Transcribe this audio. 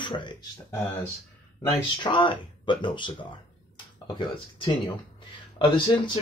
Phrased as, nice try, but no cigar. Okay, let's continue. This